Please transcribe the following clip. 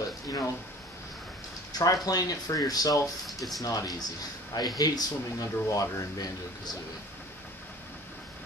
But, you know, try playing it for yourself. It's not easy. I hate swimming underwater in Banjo-Kazooie.